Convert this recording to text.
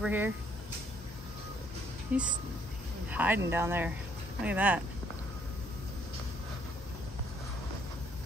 Over here. He's hiding down there. Look at that.